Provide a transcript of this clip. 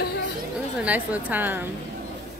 It was a nice little time.